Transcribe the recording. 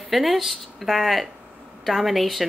Finished that Domination.